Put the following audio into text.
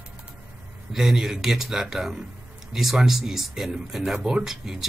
Then you'll get that this one is enabled.